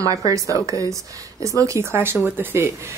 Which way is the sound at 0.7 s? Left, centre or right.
Right.